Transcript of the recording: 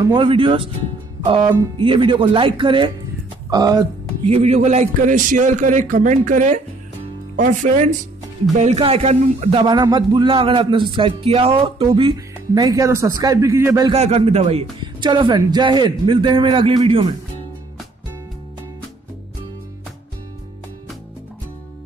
More videos. ये video को like करें, शेयर करें, कमेंट करें और फ्रेंड्स बेल का आइकन दबाना मत भूलना। अगर आपने सब्सक्राइब किया हो तो भी, नहीं किया तो सब्सक्राइब भी कीजिए, बेल का आइकन भी दबाइए। चलो फ्रेंड्स, जय हिंद, मिलते हैं मेरे अगली वीडियो में।